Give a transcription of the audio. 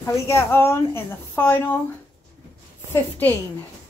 How we get on in the final 15.